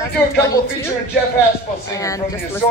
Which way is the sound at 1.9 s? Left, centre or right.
Centre.